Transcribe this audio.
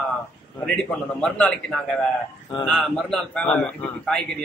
Ready பண்ணணும். மறுநாளைக்கு நாங்க மறுநாள் இதுக்கு காய்கறி.